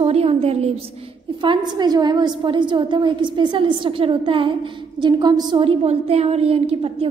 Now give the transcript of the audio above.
Sori on their leaves. Ferns में जो है वो स्पोरेज जो होता है वो एक स्पेशल स्ट्रक्चर होता है जिनको हम सोरी बोलते हैं और ये उनकी पत्तियों।